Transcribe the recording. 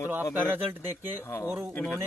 तो आपका रिजल्ट देख के और उन्होंने।